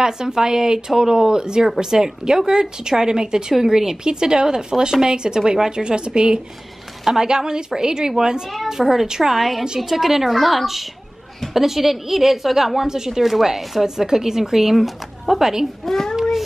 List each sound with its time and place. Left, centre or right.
0.0 s speech: right
4.0 s speech: right
9.2 s a woman's voice: centre
12.8 s speech: centre
13.8 s speech: centre
15.8 s a child's voice: centre